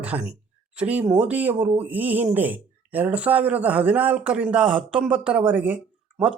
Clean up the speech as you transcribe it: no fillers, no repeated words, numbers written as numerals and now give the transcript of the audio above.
ಪ್ರಧಾನಿ ಶ್ರೀ ಮೋದಿಯವರು ಈ ಹಿಂದೆ 2014ರಿಂದ 19ರವರೆಗೆ ಮತ್ತು.